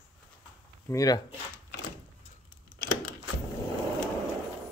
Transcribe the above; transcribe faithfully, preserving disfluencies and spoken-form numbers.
Mira.